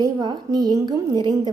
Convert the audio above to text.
இறைவா, நீ எங்கும் நிறைந்தவன்.